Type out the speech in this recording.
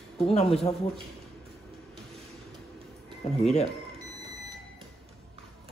Cũng 56 phút. Con hủy đấy ạ.